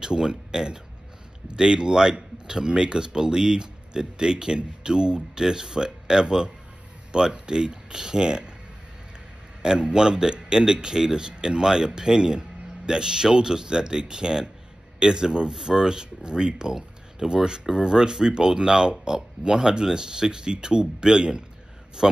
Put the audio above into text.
To an end. They like to make us believe that they can do this forever, but they can't. And one of the indicators, in my opinion, that shows us that they can't is the reverse repo. The reverse repo is now up 162 billion from